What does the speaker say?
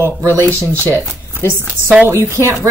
relationship. This soul, you can't